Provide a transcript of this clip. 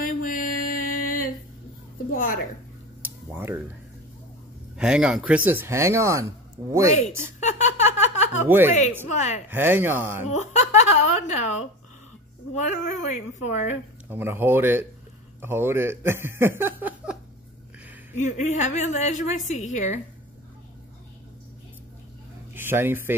With the water. Water. Hang on. Chris says, hang on. Wait. Wait. Wait, what? Hang on. Oh, no. What am I waiting for? I'm going to hold it. Hold it. You have me on the edge of my seat here. Shiny face.